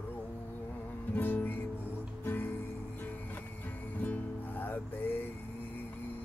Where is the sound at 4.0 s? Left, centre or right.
Left.